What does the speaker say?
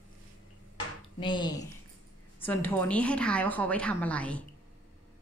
นี่ ส่วนโถนี้ให้ทายว่าเขาไว้ทำอะไร